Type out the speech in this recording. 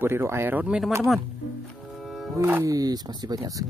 Superhero Iron Man teman-teman. Wih, masih banyak.